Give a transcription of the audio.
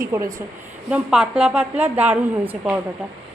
করেছে, একদম পাতলা পাতলা, দারুণ হয়েছে পরোটাটা।